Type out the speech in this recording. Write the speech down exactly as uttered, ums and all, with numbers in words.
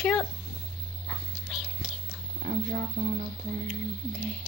I'm not gonna play.